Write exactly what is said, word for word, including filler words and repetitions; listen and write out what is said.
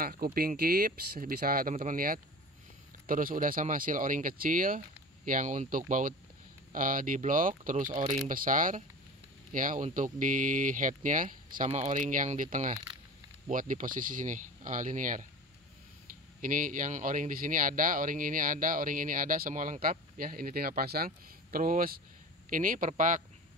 Kuping kips bisa teman-teman lihat. Terus udah sama seal o-ring kecil yang untuk baut uh, di blok, terus o-ring besar ya untuk di headnya, sama o-ring yang di tengah buat di posisi sini uh, linear. Ini yang o-ring di sini ada, o-ring ini ada, o-ring ini ada, semua lengkap ya. Ini tinggal pasang. Terus ini perpak.